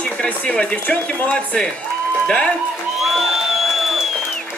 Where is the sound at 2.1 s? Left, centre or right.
Centre.